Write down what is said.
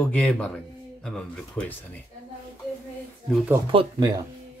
Gamer in an rawn request a ni. Duh tawk phawt mai ang.